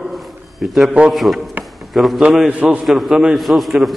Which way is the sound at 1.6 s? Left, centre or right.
Centre.